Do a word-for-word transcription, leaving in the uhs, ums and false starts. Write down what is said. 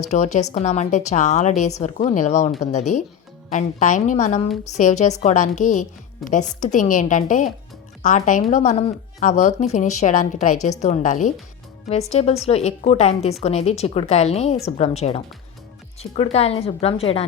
Store చేసుకున్నామంటే చాలా days వరకు నిల్వ ఉంటుంది అది. అండ్ టైంని మనం సేవ్ చేసుకోవడానికి బెస్ట్ థింగ్ ఏంటంటే ఆ టైంలో మనం ఆ వర్క్ని ఫినిష్ చేయడానికి ట్రై చేస్తూ ఉండాలి. వెజిటేబుల్స్లో ఎక్కువ టైం తీసుకునేది చిక్కుడుకాయల్ని శుభ్రం చేయడం. చిక్కుడుకాయల్ని శుభ్రం చేయడానికి.